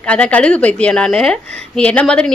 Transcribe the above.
அதான் கடுகு பைத்தியம் நான். என்ன மாதிரி.